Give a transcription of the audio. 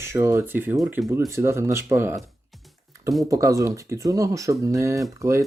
Що ці фігурки будуть сідати на шпагат. Тому показую вам тільки цю ногу, щоб не клеїти.